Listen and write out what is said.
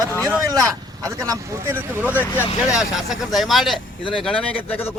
ನೀರು ಇಲ್ಲ. ಅದಕ್ಕೆ ನಮ್ಮ ಪೂರ್ತಿ ರೀತಿ ವಿರೋಧ ಐತಿ ಅಂತ ಹೇಳಿ ಆ ಶಾಸಕರು ದಯಮಾಡಿ ಇದನ್ನ ಗಣನೆಗೆ ತೆಗೆದುಕೊಂಡು.